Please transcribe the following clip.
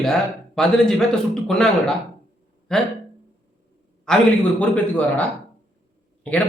15 பேர்த்த சுட்டு கொன்னாங்கடா. அவங்களுக்கு ஒரு பொறுப்பேற்றுக்கு வராடா?